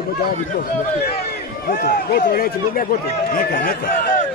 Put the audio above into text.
Gotovo, gotovo, neće, ne gotovo. Neka, neka.